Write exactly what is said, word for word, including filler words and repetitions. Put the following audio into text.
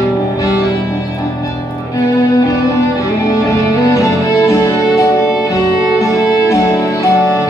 (no speech)